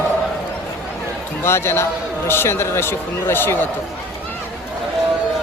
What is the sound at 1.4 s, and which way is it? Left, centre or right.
Speech, left.